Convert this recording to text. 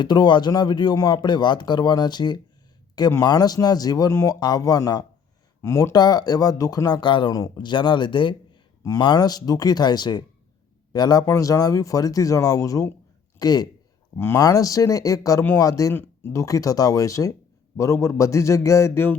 મિત્રો, આજના વિડીયોમાં આપણે વાત કરવાના છીએ કે માણસના જીવનમાં આવવાના મોટા એવા દુઃખના કારણો, જેના લીધે માણસ દુઃખી થાય છે. પહેલાં પણ જણાવ્યું, ફરીથી જણાવું છું કે માણસ છે ને એ કર્મો આધીન દુઃખી થતા હોય છે, બરોબર? બધી જગ્યાએ દેવ.